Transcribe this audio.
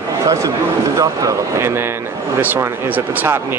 And then this one is at the top.